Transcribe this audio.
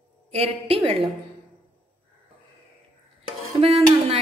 ഇരട്ടി വെള്ളം. അപ്പോൾ ഞാൻ നന്നായി.